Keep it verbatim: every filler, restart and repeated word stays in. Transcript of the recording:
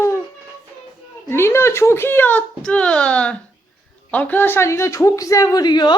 Lina çok iyi attı. Arkadaşlar, Lina çok güzel vuruyor.